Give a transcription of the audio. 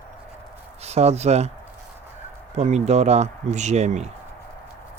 Sadzę pomidora w ziemi.